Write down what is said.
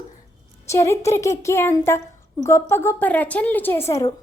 చరిత్రకెక్కే అంత గొప్ప గొప్ప రచనలు చేశారు.